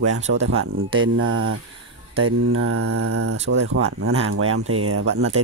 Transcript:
Của em, số tài khoản tên số tài khoản ngân hàng của em thì vẫn là tên.